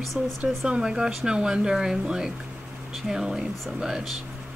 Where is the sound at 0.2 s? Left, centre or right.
Right; by 4.1 s centre.